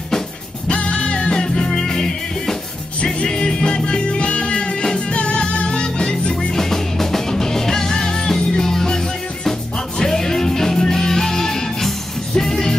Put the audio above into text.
I agree. She's black you are is now in between. Ask me no questions, I'll tell you the lie.